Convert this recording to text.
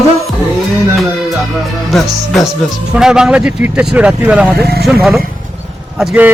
ব্যাস ব্যাস ব্যাস। সোনার বাংলা যে ট্রিটটা ছিল রাত্রিবেলা আমাদের ভীষণ ভালো। আজকে।